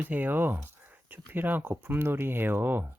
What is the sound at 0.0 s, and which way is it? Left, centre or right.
Speech, right.